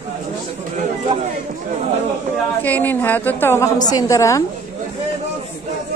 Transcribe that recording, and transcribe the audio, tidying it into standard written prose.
كاينين هادو حتى هما 50 درهم.